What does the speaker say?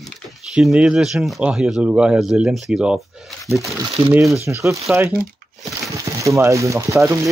chinesischen, oh, hier ist sogar Herr Selenskyj drauf, mit chinesischen Schriftzeichen. Können wir also noch Zeitung lesen.